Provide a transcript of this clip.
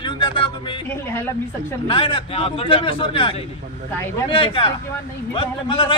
लिहून देता का तुम्ही? हे लिहायला मी सक्षम नाही. नाही, तुम्ही तुमच्या बेसवर लिहा. तुम्ही ऐका. कायद्यात बसते किंवा नाही हे लिहायला मी मग तुम्हाला.